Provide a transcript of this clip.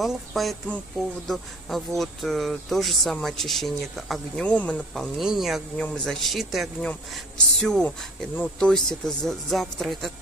По этому поводу. Вот, то же самое очищение это огнем, и наполнение огнем, и защиты огнем. Все, ну, то есть это завтра это.